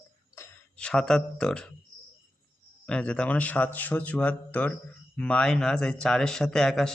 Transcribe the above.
77, তার মানে 774 মাইনাস এই চারের সাথে এক আসে।